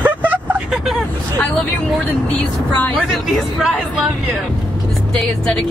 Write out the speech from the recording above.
I love you more than these fries. More than these fries love you. This day is dedicated.